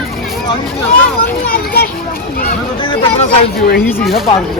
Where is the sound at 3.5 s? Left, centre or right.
Left.